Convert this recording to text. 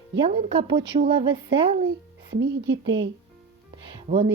Ялинка почула веселий сміх дітей. Вони